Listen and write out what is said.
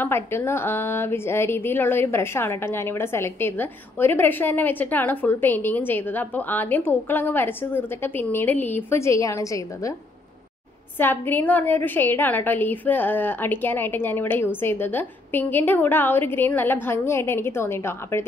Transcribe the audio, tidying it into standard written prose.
പറ്റുന്ന രീതിയിലുള്ള ഒരു ബ്രഷാണ് കേട്ടോ ഞാനിവിടെ സെലക്ട് ചെയ്തത്. ഒരു ബ്രഷ് തന്നെ വെച്ചിട്ടാണ് ഫുൾ പെയിൻറ്റിങ്ങും ചെയ്തത്. അപ്പോൾ ആദ്യം പൂക്കളങ്ങ് വരച്ച് തീർത്തിട്ട് പിന്നീട് ലീഫ് ചെയ്യുകയാണ് ചെയ്തത്. സാപ്പ് ഗ്രീൻ എന്ന് പറഞ്ഞൊരു ഷെയ്ഡാണ് കേട്ടോ ലീഫ് അടിക്കാനായിട്ട് ഞാനിവിടെ യൂസ് ചെയ്തത്. പിങ്കിന്റെ കൂടെ ആ ഒരു ഗ്രീൻ നല്ല ഭംഗിയായിട്ട് എനിക്ക് തോന്നിട്ടോ. അപ്പോഴത്തേക്കും.